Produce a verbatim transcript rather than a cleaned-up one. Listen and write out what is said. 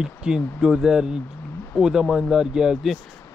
İlkin Dozer o zamanlar geldi.